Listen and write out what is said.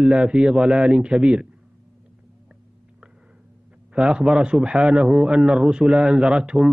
إلا في ضلال كبير. فأخبر سبحانه أن الرسل أنذرتهم.